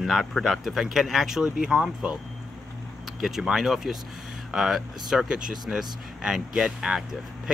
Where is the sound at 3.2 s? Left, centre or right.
Centre.